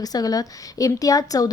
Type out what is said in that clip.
Sagalat, Imtiaz Chaudhari.